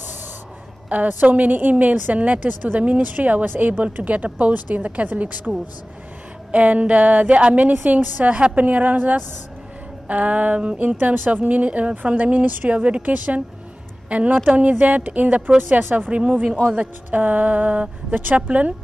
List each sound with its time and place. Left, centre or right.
0.8 s speech: right
1.5 s speech: right
2.1 s speech: right
3.9 s speech: right
6.5 s speech: right
10.0 s a woman's voice: right
13.0 s speech: right
14.0 s a woman's voice: right
15.4 s speech: right
16.1 s speech: right
16.5 s speech: right
17.1 s speech: right
18.3 s speech: right